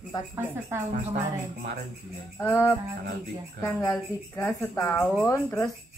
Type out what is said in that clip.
Pas 4 bulan. setahun Pas tahun kemarin. Kemarin bulan. Tanggal 3. Tanggal 3 setahun, terus.